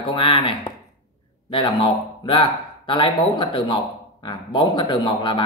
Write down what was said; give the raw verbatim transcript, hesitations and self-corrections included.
Con A này, đây là một, đúng không? Ta lấy bốn ta trừ một, à, bốn ta trừ một là bằng.